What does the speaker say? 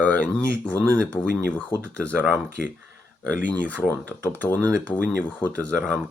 Ні, вони не повинні виходити за рамки лінії фронту. Тобто вони не повинні виходити за рамки.